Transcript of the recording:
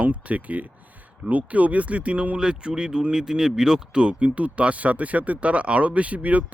থেকে লোককে অবভিয়াসলি তৃণমূলের চুরি দুর্নীতি নিয়ে বিরক্ত, কিন্তু তার সাথে সাথে তারা আরও বেশি বিরক্ত।